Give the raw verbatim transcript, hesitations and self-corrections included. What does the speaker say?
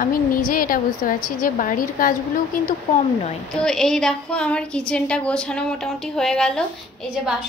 আমি নিজে এটা বুঝতে পারছি যে বাড়ির কাজগুলোও কিন্তু কম নয়। তো এই দেখো আমার কিচেনটা গোছানো মোটামুটি হয়ে গেল। এই যে বাসন।